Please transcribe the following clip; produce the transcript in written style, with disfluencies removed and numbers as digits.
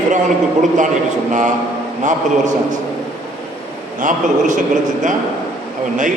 ஃபிரௌனுக்கு கொடுத்தான் என்று சொன்னால் 40 வருஷம் ஆச்சு. 40 வருஷம் கழிச்சு தான் அவன் நைல்.